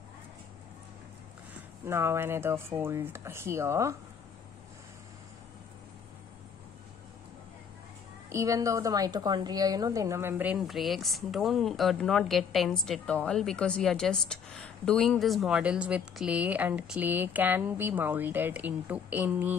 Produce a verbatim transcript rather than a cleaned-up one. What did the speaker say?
Now another fold here. Even though the mitochondria, you know, the inner membrane breaks, don't uh, do not get tensed at all, because we are just doing these models with clay, and clay can be molded into any